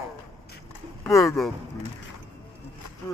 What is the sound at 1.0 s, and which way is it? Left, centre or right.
Speech, centre.